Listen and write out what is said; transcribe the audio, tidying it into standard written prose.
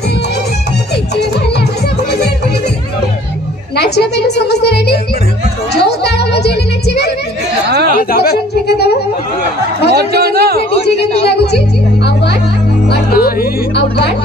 ନାଚିବା ପାଇଁ ତ ସମସ୍ତେ ରେଡି? ଯୋଉ ତାଳ ବଜେଇଲେ ନାଚିବେ। ଭଜନ ଠେକା ଦବା। ଭଜନ ଡିଜେ କେମିତି ଲାଗୁଛି? ଆଉ 1, 2, ଆଉ 1।